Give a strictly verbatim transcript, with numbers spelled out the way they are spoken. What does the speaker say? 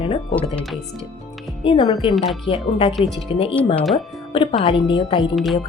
കൂടുതൽ ടേസ്റ്റ്. ഇനി നമ്മൾക്ക് ഉണ്ടാക്കിയ ഉണ്ടാക്കി വെച്ചിരിക്കുന്ന ഈ മാവ് ഒരു പാലിന്റെയോ തൈരിന്റെയോ.